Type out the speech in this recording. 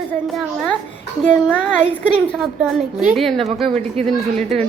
செஞ்சாங்க. இங்கே ஐஸ்கிரீம் சாப்பிட்டோம் அன்னைக்கு. வெடி அந்த பக்கம் வெடிக்குதுன்னு சொல்லிட்டு.